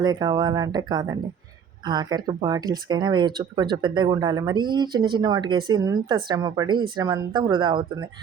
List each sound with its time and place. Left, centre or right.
0.0 s speech: centre